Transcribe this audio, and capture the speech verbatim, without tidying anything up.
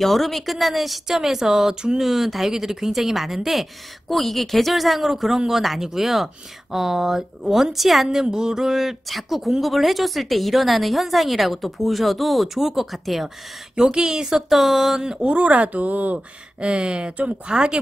여름이 끝나는 시점에서 죽는 다육이들이 굉장히 많은데 꼭 이게 계절상으로 그런 건 아니고요. 어, 원치 않는 물을 자꾸 공급을 해줬을 때 일어나는 현상이라고 또 보셔도 좋을 것 같아요. 여기 있었던 오로라도 에, 좀 과하게